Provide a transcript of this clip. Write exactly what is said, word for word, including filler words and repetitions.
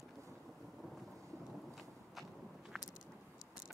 (no speech)